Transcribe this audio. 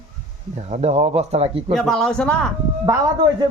দেখো দেখো অবস্থাটা কি করছে। বালা হয়েছে না? বালা তো হয়েছে।